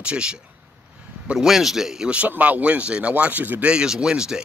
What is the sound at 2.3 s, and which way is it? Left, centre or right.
A man's voice, right.